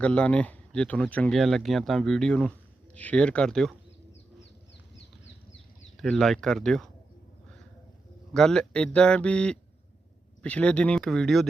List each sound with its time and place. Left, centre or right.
0.0 s speech: centre
5.2 s a sound: left
6.0 s speech: centre
8.3 s speech: centre